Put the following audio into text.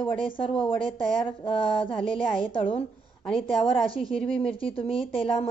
वडे सर्व वडे तयार झालेले आहे तळून आणि त्यावर अशी हिरवी मिरची तुम्ही तेलामध्ये.